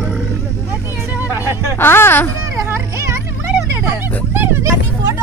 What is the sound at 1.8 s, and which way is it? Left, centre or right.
Music, left.